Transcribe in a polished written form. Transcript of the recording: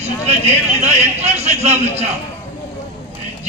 Jayalalithaa entrance exam வச்சா.